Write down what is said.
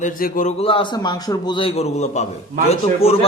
যে গরুগুলো আছে মাংসের বোঝাই গরুগুলো পাবে, যেহেতু।